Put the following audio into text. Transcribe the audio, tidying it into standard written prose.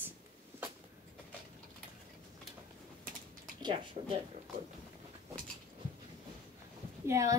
Yeah, so that good. Yeah.